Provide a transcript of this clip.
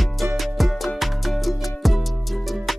(no speech)